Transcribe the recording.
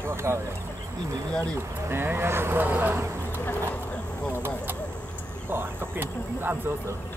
1米116。嘿，116多过来。哇，歹。哇，足紧，暗锁锁。